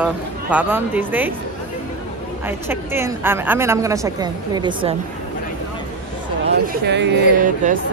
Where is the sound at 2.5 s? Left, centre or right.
Centre.